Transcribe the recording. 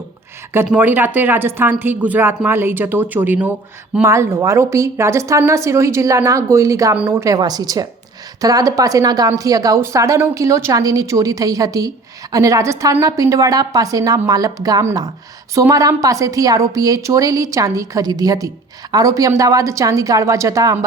ગત મોડી રાત્રે રાજસ્થાનથી ગુજરાતમાં લઈ જતો ચોરીનો માલનો આરોપી રાજસ્થાનના સિરોહી જિલ્લાના ગોયલી ગામનો રહેવાસી છે. થરાદ પાસેના ગામથી અગાઉ 9.5 કિલો ચાંદીની ચોરી થઈ હતી અને રાજસ્થાનના પિંડવાડા પાસેના માલપ ગામના સોમારામ પાસેથી આરોપીએ ચોરેલી ચાંદી ખરીદી હતી. આરોપી અમદાવાદ ચાંદી ગાળવા જતા.